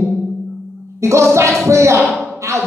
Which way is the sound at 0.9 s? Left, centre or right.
Right.